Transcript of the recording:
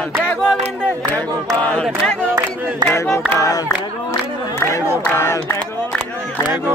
Jai Govind Jai Gopal, Jai Govind Jai Gopal, Jai Gopal, Jai.